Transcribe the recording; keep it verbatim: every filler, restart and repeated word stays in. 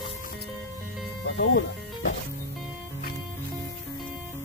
Pasó una.